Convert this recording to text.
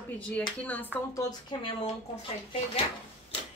Pedi aqui, não estão todos que a minha mão não consegue pegar.